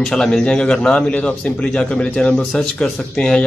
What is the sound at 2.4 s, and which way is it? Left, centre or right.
A man's voice, centre.